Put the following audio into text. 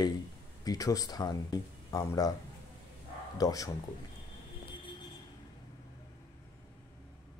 এই পীঠস্থান আমরা দর্শন করি।